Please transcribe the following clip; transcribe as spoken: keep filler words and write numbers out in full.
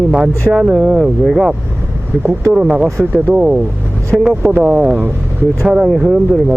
많지 않은 외곽 국도로 나갔을 때도 생각보다 그 차량의 흐름들을.